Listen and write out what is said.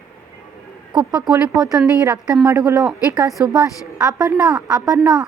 కుప్ప కూలిపోతుంది రక్తం మడుగులో. ఇక సుభాష్ అపర్ణ అపర్ణ.